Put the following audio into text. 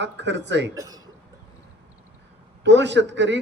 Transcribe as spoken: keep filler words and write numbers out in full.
खर्च आहे. तो शेतकरी.